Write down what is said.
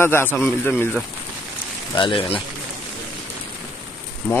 जहाँसम्म मिल्छ मिल्छ भाले होइन। म।